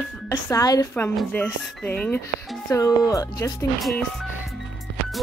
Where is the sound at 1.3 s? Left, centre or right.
Centre.